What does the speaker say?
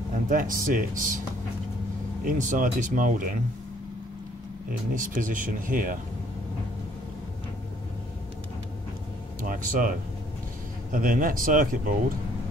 And that sits inside this moulding in this position here, like so. And then that circuit board